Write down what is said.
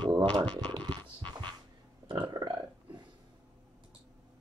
Lions. All right.